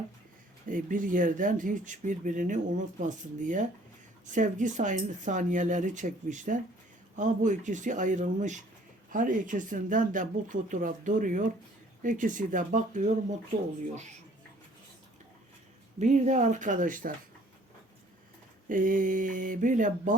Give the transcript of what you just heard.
Bir yerden hiç birbirini unutmasın diye sevgi saniyeleri çekmişler. Ama bu ikisi ayrılmış. Her ikisinden de bu fotoğraf duruyor. İkisi de bakıyor, mutlu oluyor. Bir de arkadaşlar böyle.